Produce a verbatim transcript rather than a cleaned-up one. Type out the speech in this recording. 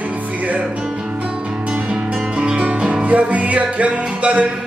Infierno y había que andar el